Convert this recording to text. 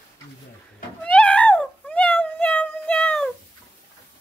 Meow! Meow, meow, meow.